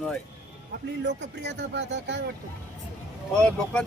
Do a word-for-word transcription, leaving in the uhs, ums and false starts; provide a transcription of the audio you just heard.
आपली लोकप्रियता पाहता काय वाटतं? लोकांचं.